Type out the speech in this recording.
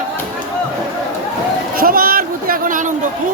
সবার প্রতি এখন আনন্দ। খুব।